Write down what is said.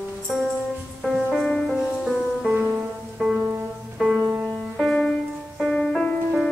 (no speech)